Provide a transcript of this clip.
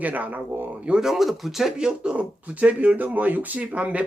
안 하고, 요 정도도 부채 비율도 뭐 60 한 몇